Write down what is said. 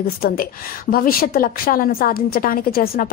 కలిగిస్తుంది. భవిష్యత్తు లక్ష్యాలను సాధించడానికి చేసిన